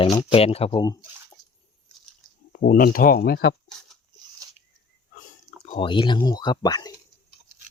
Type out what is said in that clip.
น้องแปนครับผม ภูนนทองไหมครับ พอเห็ดละโงกครับบาดนี้